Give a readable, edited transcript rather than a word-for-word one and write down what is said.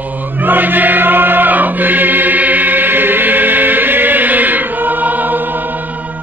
Rugira urugwiro.